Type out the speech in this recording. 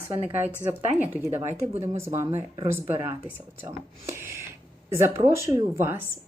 Виникають ці запитання, тоді давайте будемо з вами розбиратися у цьому. Запрошую вас.